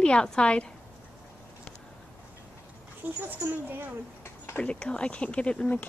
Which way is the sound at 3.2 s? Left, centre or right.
Right.